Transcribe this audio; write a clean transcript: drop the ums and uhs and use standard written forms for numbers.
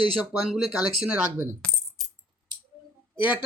এইসব কয়েনগুলি কালেকশনে রাখবে না। এই একটা।